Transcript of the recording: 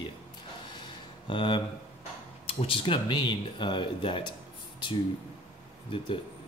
Which is going to mean that the